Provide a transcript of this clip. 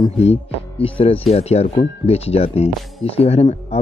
ही इस तरह से हथियार को बेचे जाते हैं, जिसके बारे में।